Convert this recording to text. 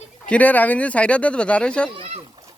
কিরে রাবিন্দি সাইডা দে দাঁড়াইছ।